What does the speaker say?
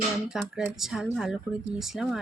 আমি কাঁকড়ার ঝাল ভালো করে দিয়েছিলাম।